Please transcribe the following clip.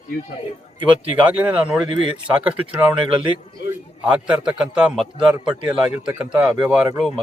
ಇವತ್ತು ಈಗಾಗಲೇ ನಾವು ನೋಡಿದೀವಿ, ಸಾಕಷ್ಟು ಚುನಾವಣೆಗಳಲ್ಲಿ ಆಗ್ತಾ ಇರ್ತಕ್ಕಂಥ ಮತದಾರರ ಪಟ್ಟಿಯಲ್ಲಿ ಆಗಿರ್ತಕ್ಕಂಥ ಅವ್ಯವಹಾರಗಳು.